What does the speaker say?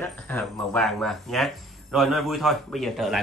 Màu vàng mà nhé. Rồi nói vui thôi, bây giờ trở lại.